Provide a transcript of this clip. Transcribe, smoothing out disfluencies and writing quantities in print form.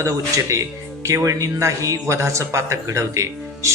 उच्यते. केवळ निंदा ही वधाचं पातक घडवते.